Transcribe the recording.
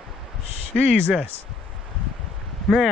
Jesus. Man.